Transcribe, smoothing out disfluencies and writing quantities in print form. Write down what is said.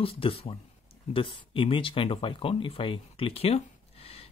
Use this one, this image kind of icon. If I click here,